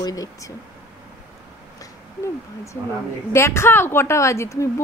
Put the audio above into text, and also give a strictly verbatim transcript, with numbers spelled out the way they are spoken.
বই দেখছো। দেখাও কটা বাজে তুমি।